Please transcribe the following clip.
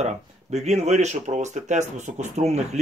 Big Green вирішив провести тест високострумних.